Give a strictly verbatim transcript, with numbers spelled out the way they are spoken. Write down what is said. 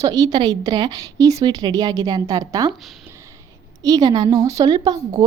So ಈ ಥರ ಇದ್ದರೆ ಈ ಸ್ವೀಟ್ ರೆಡಿಯಾಗಿದೆ ಅಂತ ಅರ್ಥ. ಈಗ ನಾನು ಸ್ವಲ್ಪ.